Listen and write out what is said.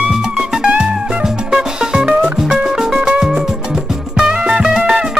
(no speech)